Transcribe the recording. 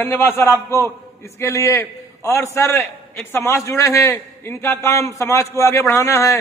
धन्यवाद सर आपको इसके लिए। और सर एक समाज जुड़े हैं, इनका काम समाज को आगे बढ़ाना है।